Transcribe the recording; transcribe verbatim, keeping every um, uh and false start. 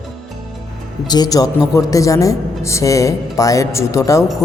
যে যত্ন করতে জানে সে পায়ের জুতোটাও খুব।